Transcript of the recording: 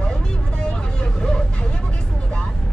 월미 문화의 거리역으로 달려보겠습니다.